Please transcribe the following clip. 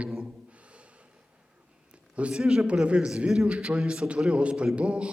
З усіх же польових звірів, що їх сотворив Господь Бог,